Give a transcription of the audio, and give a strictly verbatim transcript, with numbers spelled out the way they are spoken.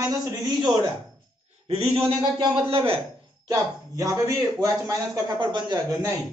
Minus release हो रहा है। रिलीज होने का क्या मतलब है, क्या यहाँ पे भी OH माइनस का वेपर बन जाएगा? नहीं।